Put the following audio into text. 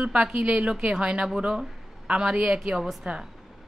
পাকিলে লোকে হয় না বুড়ো, আমারই একই অবস্থা।